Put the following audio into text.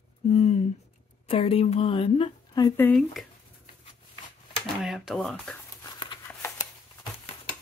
31, I think. Now I have to look.